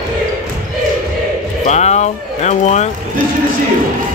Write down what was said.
Foul and one.